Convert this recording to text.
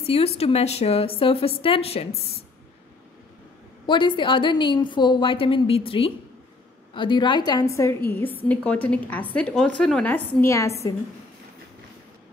Used to measure surface tensions. What is the other name for vitamin B3? The right answer is nicotinic acid, also known as niacin.